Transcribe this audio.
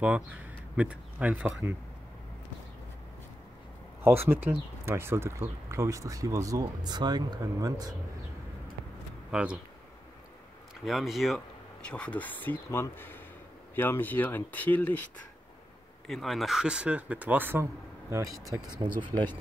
Zwar mit einfachen Hausmitteln. Ja, ich sollte, glaube ich, das lieber so zeigen. Einen Moment. Also, wir haben hier, ich hoffe, das sieht man, wir haben hier ein Teelicht in einer Schüssel mit Wasser. Ja, ich zeige das mal so vielleicht.